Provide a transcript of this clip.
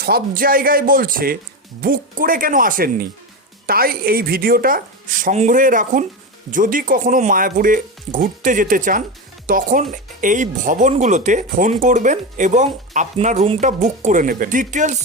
সব জায়গায় বলছে বুক করে কেন আসেননি। তাই এই ভিডিওটা সংগ্রহে রাখুন, যদি কখনো মায়াপুরে ঘুরতে যেতে চান তখন এই ভবনগুলোতে ফোন করবেন এবং আপনার রুমটা বুক করে নেবেন। ডিটেলস।